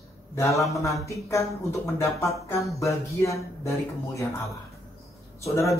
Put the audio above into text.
Dalam menantikan untuk mendapatkan bagian dari kemuliaan Allah. Saudara.